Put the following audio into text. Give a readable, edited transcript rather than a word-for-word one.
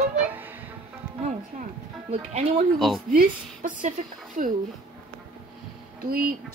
No, it's not. Look, anyone who eats this specific food, 3.